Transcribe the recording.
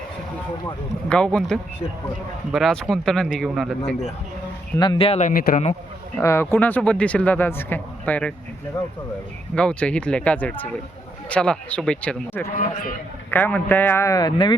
गाव कोणतं? बरं, आज कोणतं नंदी घेऊन आलं ते? नंद्या आलाय मित्रांनो. कुणासोबत दिसेल दादा आज काय पायऱ्या? गावचं, इथल्या काझडचं बैल. चला, शुभेच्छा तुम्हाला. काय म्हणताय, नवीन?